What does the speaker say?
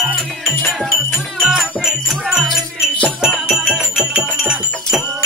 கூடாதென்று.